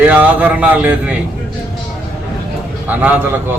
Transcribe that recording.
ఏ ఆదరణ లేని అనాథల కోసం.